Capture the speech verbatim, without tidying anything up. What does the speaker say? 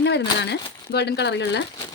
പിന്നെ വരുന്നതാണ് ഗോൾഡൻ കളറിലുള്ള.